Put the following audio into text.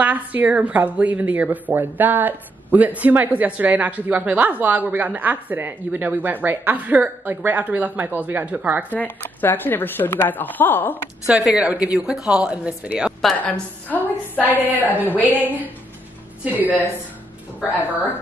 Last year, and probably even the year before that. We went to Michael's yesterday, and actually if you watched my last vlog where we got in the accident, you would know we went right after we left Michael's, we got into a car accident. So I actually never showed you guys a haul. So I figured I would give you a quick haul in this video. But I'm so excited. I've been waiting to do this forever.